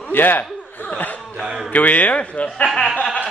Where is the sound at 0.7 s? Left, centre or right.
Left.